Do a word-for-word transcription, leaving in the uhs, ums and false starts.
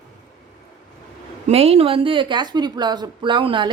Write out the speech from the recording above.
Main வந்து காஷ்மீரி புலாவ் புலாவுனாலே.